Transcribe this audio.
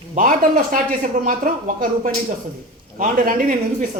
బాటల్లో start చేసేప్పుడు మాత్రం 1 రూపాయి నుంచి వస్తుంది. కావాలంటే రండి, నేను నిరూపిస్తాను.